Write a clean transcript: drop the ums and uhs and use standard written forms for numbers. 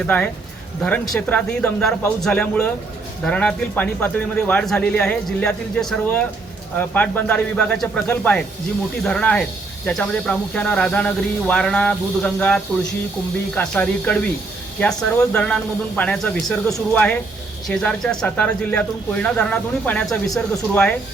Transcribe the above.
आहे. धरण क्षेत्रातही दमदार पाऊस झाल्यामुळं धरणातील पाणी पातळीमध्ये वाढ झालेली आहे. जिल्ह्यातील जे सर्व पाटबंधारे विभागाचे प्रकल्प आहेत, जी मोठी धरणं आहेत, ज्याच्यामध्ये प्रामुख्यानं राधानगरी, वारणा, दूधगंगा, तुळशी, कुंभी, कासारी, कडवी या सर्वच धरणांमधून पाण्याचा विसर्ग सुरू आहे. शेजारच्या सातारा जिल्ह्यातून कोयना धरणातूनही पाण्याचा विसर्ग सुरू आहे.